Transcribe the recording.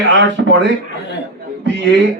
Arts পড়ে, BA.